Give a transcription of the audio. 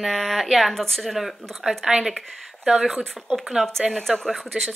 Ja, en dat ze er nog uiteindelijk wel weer goed van opknapt. En het ook weer goed is.